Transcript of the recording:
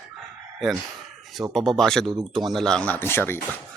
Ayan. So pababa siya, dudugtungan na lang natin siya rito.